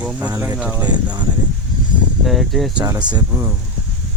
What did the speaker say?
ఫైనల్గా ఎట్లా చేద్దాం అనేది దయచేసి. చాలాసేపు.